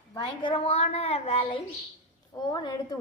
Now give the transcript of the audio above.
பயங்கரமான வேலை. ஃபோன் எடுத்து.